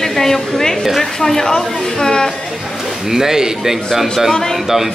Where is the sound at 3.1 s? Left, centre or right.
Centre.